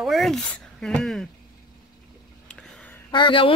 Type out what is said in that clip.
Words. All right, we got one.